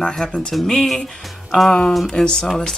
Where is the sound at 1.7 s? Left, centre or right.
Centre.